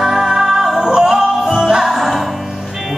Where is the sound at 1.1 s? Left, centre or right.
Centre.